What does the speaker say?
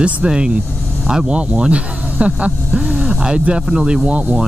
This thing, I want one. I definitely want one.